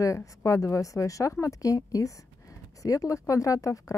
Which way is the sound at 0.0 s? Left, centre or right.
Left.